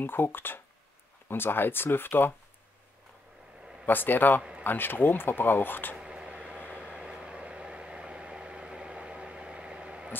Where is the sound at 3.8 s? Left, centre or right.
Left.